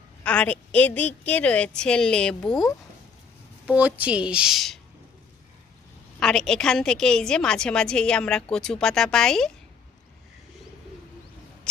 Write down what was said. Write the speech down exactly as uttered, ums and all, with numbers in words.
আর এদিকে রয়েছে লেবু পঁচিশ। আর এখান থেকে এই যে মাঝে মাঝেই আমরা কচু পাতা পাই।